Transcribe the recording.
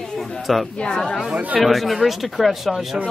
What's up? Yeah. And it was an aristocrat size, so.